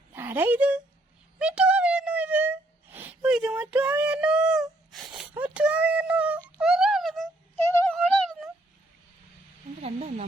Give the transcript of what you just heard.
ആരാ ഇത്? മിട്ടുവാവേനോ ഇത്? ഇത് മറ്റുവാവേനോ? മറ്റുവാവേനോ? ഇത് ഓടായിരുന്നു. കണ്ടോ?